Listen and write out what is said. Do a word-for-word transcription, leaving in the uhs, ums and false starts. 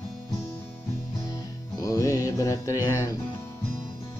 Выбрать тренд.